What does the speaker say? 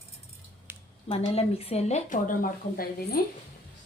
ಮನೆಯಲ್ಲೇ ಮಿಕ್ಸಿಯಲ್ಲೇ ಪೌಡರ್ ಮಾಡ್ಕೊತಾ ಇದ್ದೀನಿ.